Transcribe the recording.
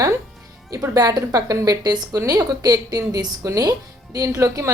ఇప్పుడు బ్యాటర్ పక్కన పెట్టేసుకుని ఒక కేక్ టిన్ తీసుకుని దీంట్లోకి.